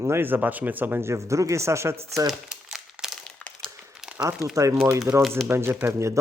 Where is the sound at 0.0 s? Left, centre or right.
Right.